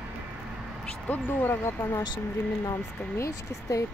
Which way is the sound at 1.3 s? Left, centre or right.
Left.